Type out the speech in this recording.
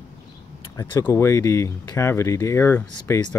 I took away the cavity, the air space that